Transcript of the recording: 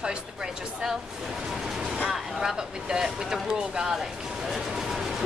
Toast the bread yourself and rub it with the raw garlic.